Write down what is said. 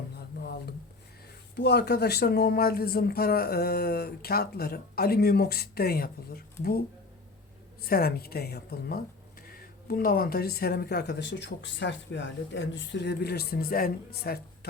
Aldım. Bu arkadaşlar normalde zımpara kağıtları alüminyum oksitten yapılır. Bu seramikten yapılma. Bunun avantajı seramik arkadaşlar çok sert bir alet. Endüstride bilirsiniz en sert.